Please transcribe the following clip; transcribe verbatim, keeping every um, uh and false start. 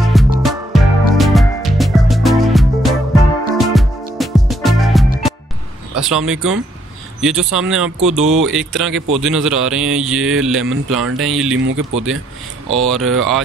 अस्सलाम वालेकुम। ये जो सामने आपको दो एक तरह के पौधे नज़र आ रहे हैं, ये लेमन प्लांट हैं, ये लीमू के पौधे हैं। और आज।